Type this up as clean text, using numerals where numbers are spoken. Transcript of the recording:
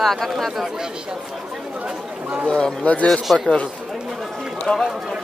Да, как надо защищаться. Да, надеюсь, покажет.